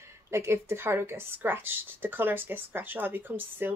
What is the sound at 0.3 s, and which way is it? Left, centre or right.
A woman's voice, right.